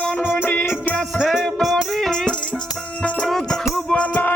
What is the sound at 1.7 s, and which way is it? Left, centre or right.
Music, centre.